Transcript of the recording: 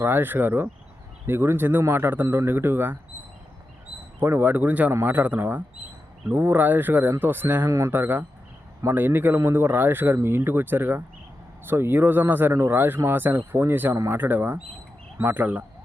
రాజేష్ గారు నీ గురించి ఎందుకు మాట్లాడుతుండ్రు నెగిటివ్గా? పోనీ వాటి గురించి ఏమైనా మాట్లాడుతున్నావా? నువ్వు రాజేష్ గారు ఎంతో స్నేహంగా ఉంటారుగా. మన ఎన్నికల ముందు కూడా రాజేష్ గారు మీ ఇంటికి వచ్చారుగా. సో ఈ రోజన్నా సరే నువ్వు రాజేష్ మహాసేనకి ఫోన్ చేసి ఏమైనా మాట్లాడావా? మాట్లాడలా.